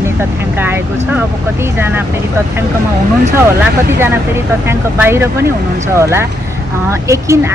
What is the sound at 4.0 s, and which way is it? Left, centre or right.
Speech, centre.